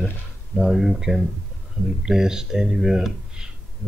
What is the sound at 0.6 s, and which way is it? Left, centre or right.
Speech, centre.